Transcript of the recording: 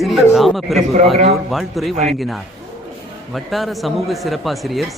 ராமபிரபு ஆகியோர் வாழ்த்துரை வழங்கினார். வட்டார சமூக சிறப்பாசிரியர்.